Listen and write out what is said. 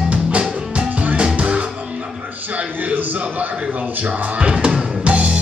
Своим дамам на прощанье заваривал чай.